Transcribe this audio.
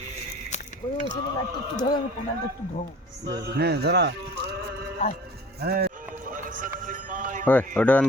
ওই ওইখানে লাইটটা একটু ধরো, আমি কোদালটা একটু ধোবো। হ্যাঁ, ধরা। ওই ওটা।